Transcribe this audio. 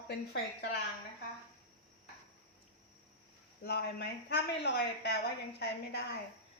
เป็นไฟกลางนะคะ ลอยไหม ถ้าไม่ลอยแปลว่ายังใช้ไม่ได้